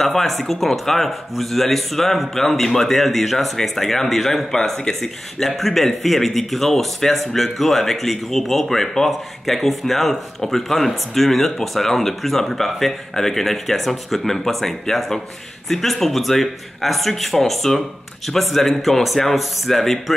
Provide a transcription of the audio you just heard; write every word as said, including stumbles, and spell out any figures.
Affaire, c'est qu'au contraire, vous allez souvent vous prendre des modèles des gens sur Instagram, des gens que vous pensez que c'est la plus belle fille avec des grosses fesses ou le gars avec les gros bras, peu importe, quand au final, on peut prendre une petite deux minutes pour se rendre de plus en plus parfait avec une application qui coûte même pas cinq piastres. Donc, c'est plus pour vous dire, à ceux qui font ça, je sais pas si vous avez une conscience, si vous avez peu.